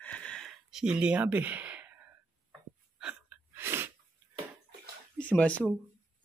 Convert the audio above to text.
Siling habis. Mesin basuh.